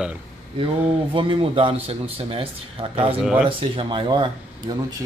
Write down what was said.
Eu vou me mudar no segundo semestre. A casa, embora seja maior, eu não tinha.